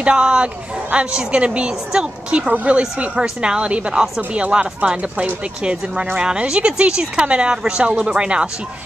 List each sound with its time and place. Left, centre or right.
0.0 s a woman's voice: centre